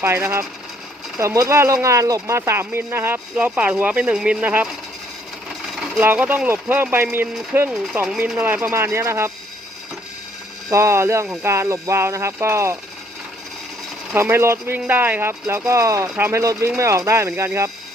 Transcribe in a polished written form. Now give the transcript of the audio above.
ไปนะครับ สมมุติว่าโรงงานหลบมา 3 มิลนะครับ เราปาดหัวไป 1 มิลนะครับ เราก็ต้องหลบเพิ่มไปมิลครึ่ง 2 มิลอะไรประมาณนี้นะครับ ก็เรื่องของการหลบวาล์วนะครับ ก็ ทำให้รถวิ่งได้ครับ แล้วก็ทำให้รถวิ่งไม่ออกได้เหมือนกันครับ